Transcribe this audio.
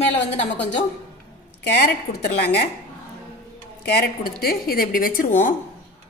மேலே வந்து நம்ம கொஞ்சம் கேரட் கொடுத்துர்லாங்க. கேரட் கொடுத்துட்டு இதை இப்படி வச்சுருவோம்.